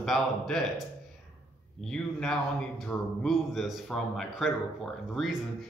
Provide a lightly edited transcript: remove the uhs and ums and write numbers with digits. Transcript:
Valid debt. You now need to remove this from my credit report. And the reason